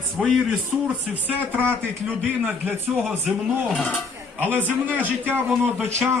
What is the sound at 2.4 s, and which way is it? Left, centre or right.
Speech, right.